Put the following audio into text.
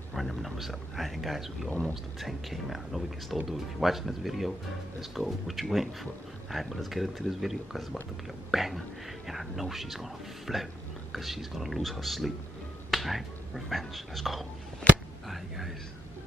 Run them numbers up. Alright, and guys, we almost to 10K, man. I know we can still do it. If you're watching this video, let's go. What you waiting for? Alright, but let's get into this video because it's about to be a banger. And I know she's gonna flip because she's gonna lose her sleep. Alright, revenge. Let's go. Alright, guys.